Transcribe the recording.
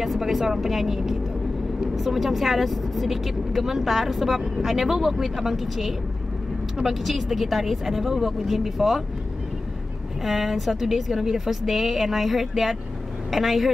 Sebagai seorang penyanyi gitu. So macam saya ada sedikit gementar sebab I never work with Abang Kici. Abang Kici is the guitarist. I never work with him before. And so today is gonna be the first day, and I heard.